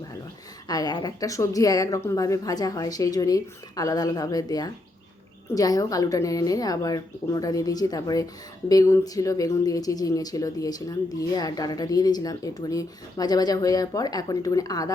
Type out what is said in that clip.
ভালো হয়। আর এক একটা সবজি এক এক রকমভাবে ভাজা হয়, সেই জন্যই আলাদা আলাদাভাবে দেয়া। যাই হোক, আলুটা নেড়ে নেড়ে আবার কুমড়োটা দিয়ে দিয়েছি। তারপরে বেগুন ছিল, বেগুন দিয়েছি, ঝিঙে ছিল দিয়েছিলাম, দিয়ে আর ডাঁটাটা দিয়ে দিয়েছিলাম। একটুখানি ভাজা ভাজা হয়ে যাওয়ার পর এখন একটুখানি আদা।